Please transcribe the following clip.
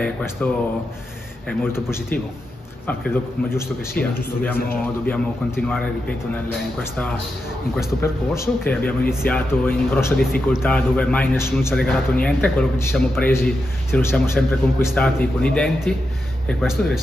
E questo è molto positivo. Ma credo come giusto che sia, dobbiamo continuare, ripeto, in questo percorso che abbiamo iniziato in grossa difficoltà, dove mai nessuno ci ha regalato niente, quello che ci siamo presi ce lo siamo sempre conquistati con i denti e questo deve